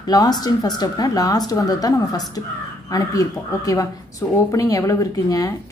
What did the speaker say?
Last in first அப்படின்னா last வந்தது தான் நம்ம ஃபஸ்ட்டு அனுப்பியிருப்போம். ஓகேவா? ஸோ ஓப்பனிங் எவ்வளவு இருக்குங்க?